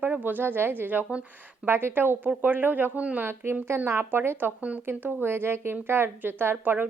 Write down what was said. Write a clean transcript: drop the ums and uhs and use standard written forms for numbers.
পরে বোঝা যায় যে যখন বাটিটা উপর করলেও যখন ক্রিমটা না পড়ে তখন কিন্তু হয়ে যায় ক্রিমটা। আর তারপরেও।